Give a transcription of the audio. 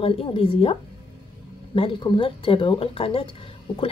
الإنجليزية. ما عليكم غير تتابعوا القناة وكل.